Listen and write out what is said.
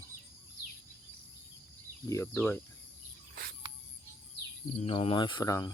เหยียบด้วย หน่อไม้ฝรั่ง